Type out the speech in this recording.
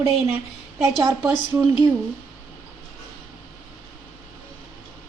पुढे ना त्याच्यावर पसरून घेऊ.